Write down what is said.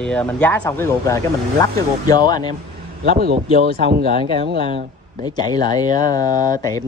Mình giá xong cái ruột rồi cái mình lắp cái ruột vô anh em, lắp cái ruột vô xong rồi cái là để chạy lại tiệm.